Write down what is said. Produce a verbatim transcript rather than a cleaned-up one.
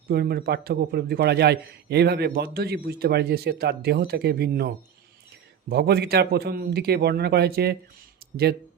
পার্থক্য উপলব্ধি করা যায়। এইভাবে বদ্ধজীব বুঝতে পারে যে সে তার দেহ থেকে ভিন্ন। ভগবদ্গীতার প্রথম দিকে বর্ণনা করা হয়েছে যে।